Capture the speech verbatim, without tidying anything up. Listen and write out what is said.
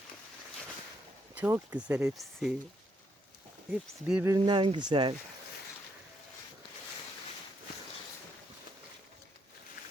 Çok güzel hepsi. Hepsi birbirinden güzel.